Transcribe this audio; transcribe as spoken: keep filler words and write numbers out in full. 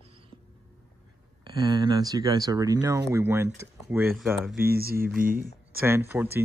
And as you guys already know, we went with uh, V Z V ten fourteen.